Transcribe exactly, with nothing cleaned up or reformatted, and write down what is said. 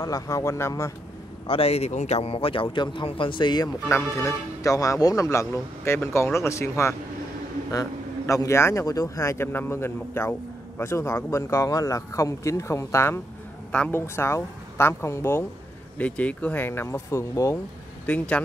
Đó là hoa quanh năm ha. Ở đây thì con trồng một cái chậu chôm thông fancy, một năm thì nó cho hoa bốn năm lần luôn. Cây bên con rất là siêng hoa. Đó. Đồng giá nha cô chú, hai trăm năm mươi nghìn một chậu. Và số điện thoại của bên con là không chín không tám tám bốn sáu tám không bốn. Địa chỉ cửa hàng nằm ở phường bốn, Tuyến Chánh.